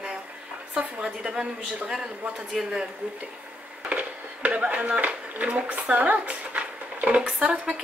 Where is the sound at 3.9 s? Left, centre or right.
Right.